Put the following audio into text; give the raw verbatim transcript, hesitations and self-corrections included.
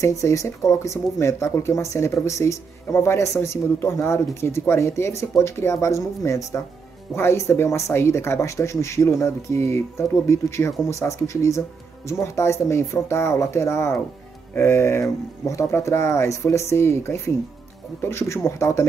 Aí eu sempre coloco esse movimento, tá? Coloquei uma cena aí pra vocês. É uma variação em cima do Tornado, do quinhentos e quarenta, e aí você pode criar vários movimentos, tá? O raiz também é uma saída, cai bastante no estilo, né? Do que tanto o Obito Uchiha como o Sasuke utilizam. Os mortais também, frontal, lateral, é, mortal pra trás, folha seca, enfim. Com todo tipo de mortal também.